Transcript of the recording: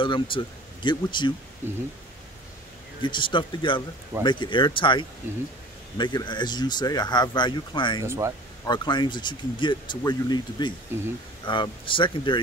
Them to get with you, get your stuff together, make it airtight, make it, as you say, a high value claim. That's right. Or claims that you can get to where you need to be. Secondary.